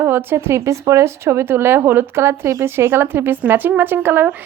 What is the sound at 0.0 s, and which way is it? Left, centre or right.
A woman's voice, right.